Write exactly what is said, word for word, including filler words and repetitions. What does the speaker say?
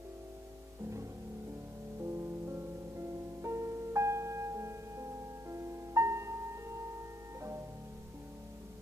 (no speech)